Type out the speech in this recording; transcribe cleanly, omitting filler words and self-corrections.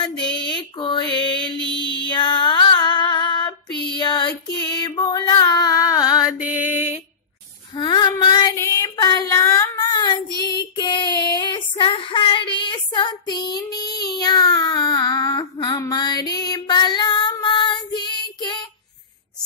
दे कोयलिया, पिया के बोला दे। हमारे बलमा जी के सहरी सतिनिया, हमारे बलमा जी के।